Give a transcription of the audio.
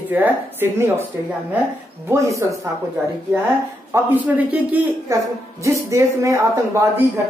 जो है Sydney Australia में, वो इस संस्था को जारी किया है। अब इसमें देखिए कि जिस देश में आतंकवादी घटना।